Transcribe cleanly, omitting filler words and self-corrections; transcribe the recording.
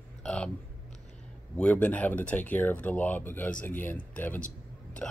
We've been having to take care of it a lot because, again, Devin's.